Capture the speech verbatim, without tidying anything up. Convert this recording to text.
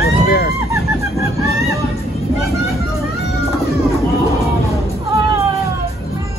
There.